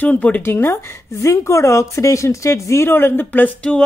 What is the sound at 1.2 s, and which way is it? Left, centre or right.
A woman's voice, left.